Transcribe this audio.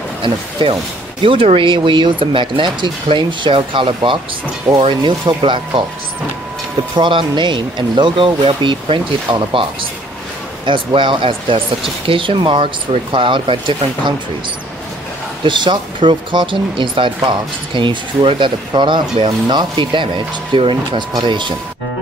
and film. Usually, we use a magnetic clamshell color box or a neutral black box. The product name and logo will be printed on the box, as well as the certification marks required by different countries. The shockproof cotton inside box can ensure that the product will not be damaged during transportation.